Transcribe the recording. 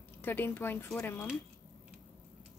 13.4 mm.